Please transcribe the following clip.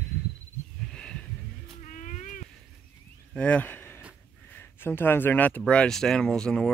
Yeah, sometimes they're not the brightest animals in the world.